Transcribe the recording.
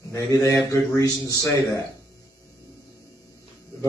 Maybe they have good reason to say that.